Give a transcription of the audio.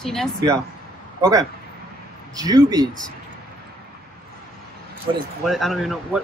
Yeah. Okay. Jubies. What is what? I don't even know.